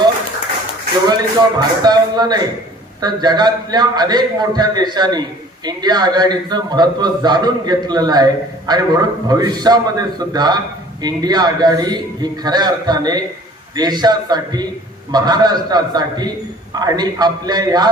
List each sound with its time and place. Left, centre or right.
1.0 s a man's voice: centre